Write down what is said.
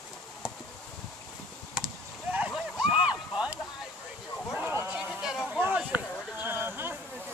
Good job, bud. Did you hit that over your hand or did you?